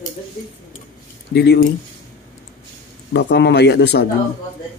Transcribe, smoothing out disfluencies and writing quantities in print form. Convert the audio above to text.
Dili uy. Baka mamaya daw sabi mo.